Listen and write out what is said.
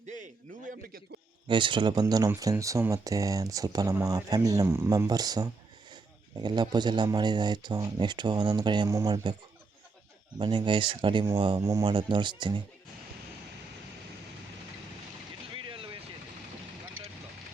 Guys, ಇವರೆಲ್ಲ ಬಂದು ನಮ್ಮ ಫ್ರೆಂಡ್ಸು ಮತ್ತು ಸ್ವಲ್ಪ ನಮ್ಮ ಫ್ಯಾಮಿಲಿ ನಮ್ಮ ಮೆಂಬರ್ಸು. ಎಲ್ಲ ಪೂಜೆ ಎಲ್ಲ ಮಾಡಿದ್ದಾಯಿತು. ನೆಕ್ಸ್ಟು ಒಂದೊಂದು ಕಡೆ ಮೂವ್ ಮಾಡಬೇಕು. ಬನ್ನಿ ಗೈಸ್, ಗಾಡಿ ಮೂವ್ ಮಾಡೋದು ನೋಡಿಸ್ತೀನಿ.